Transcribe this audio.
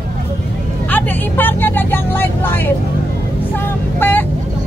Adik iparnya dan yang lain-lain. Sampai.